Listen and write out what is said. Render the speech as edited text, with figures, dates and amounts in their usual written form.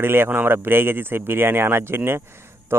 এখন আমরা বেরিয়ে গেছি সেই বিরিয়ানি আনার জন্যে। তো।